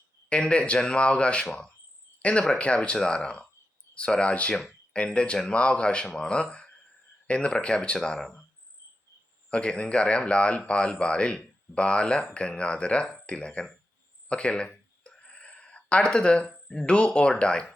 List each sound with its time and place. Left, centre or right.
0.3 s speech: centre
2.6 s speech: centre
9.5 s speech: centre
14.3 s a sound: centre
16.6 s speech: centre